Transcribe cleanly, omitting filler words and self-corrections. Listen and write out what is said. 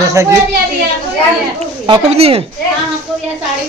आपको भी दी है? हाँ, हमको भी साड़ी।